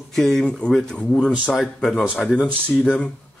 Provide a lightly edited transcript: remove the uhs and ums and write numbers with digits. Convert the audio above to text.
Came with wooden side panels. I didn't see them.